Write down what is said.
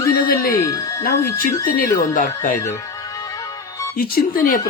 ದಿನದಲ್ಲಿ ನಾವು ಈ ಚಿಂತನೆಯಲ್ಲಿ ಒಂದಾಗ್ತಾ ಇದ್ದೇವೆ. ಈ ಚಿಂತನೆಯ.